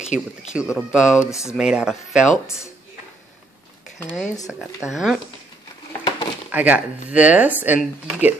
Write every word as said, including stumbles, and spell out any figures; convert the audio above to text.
Cute with the cute little bow. This is made out of felt. Okay, so I got that. I got this, and you get